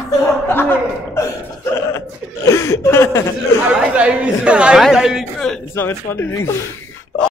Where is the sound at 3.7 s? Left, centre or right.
Centre.